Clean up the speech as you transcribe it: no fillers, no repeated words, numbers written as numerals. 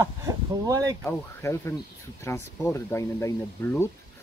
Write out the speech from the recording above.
Auch helfen zu Transport deine Blut.